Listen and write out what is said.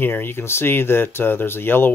Here you can see that there's a yellow